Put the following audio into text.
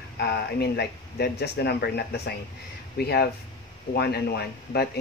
I mean like just the number, not the sign. We have 1 and 1. But